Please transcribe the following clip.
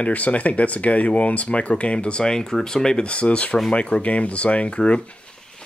Anderson. I think that's the guy who owns Microgame Design Group, so maybe this is from Microgame Design Group.